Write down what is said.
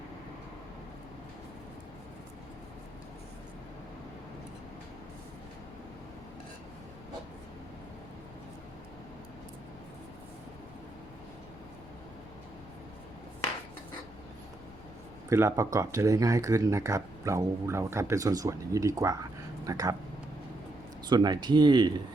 เวลาประกอบจะได้ง่ายขึ้นนะครับ เราทำเป็นส่วนๆอย่างนี้ดีกว่านะครับ ส่วนไหนที่